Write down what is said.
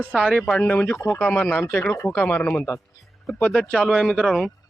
सारे पाडणं म्हणजे खोका मारणं, आमच्या इकडे खोका मारणं म्हणतात. तर पद्धत चालू आहे मित्रांनो.